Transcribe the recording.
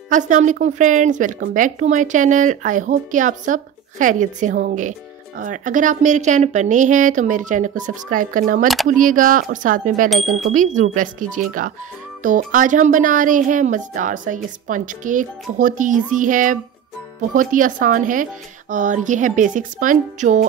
अस्सलाम वालेकुम friends, welcome back to my channel. I hope कि आप सब खैरियत से होंगे। और अगर आप मेरे चैनल पर नए हैं तो मेरे चैनल को सब्सक्राइब करना मत भूलिएगा और साथ में बेल आइकन को भी ज़रूर प्रेस कीजिएगा। तो आज हम बना रहे हैं मज़ेदार सा ये स्पंज केक। बहुत ही इजी है, बहुत ही आसान है और ये है बेसिक स्पंज जो।